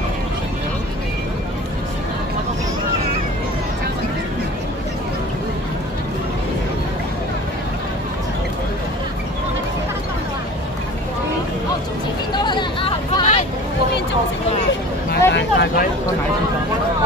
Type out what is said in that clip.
但係佢買廁所。